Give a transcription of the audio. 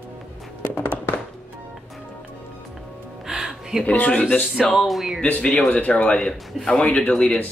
People are so weird. This video was a terrible idea. I want you to delete it.